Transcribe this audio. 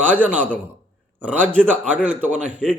ರಾಜನಾದವನು ರಾಜ್ಯದ ಆಡಳಿತವನ್ನು ಹೇಗೆ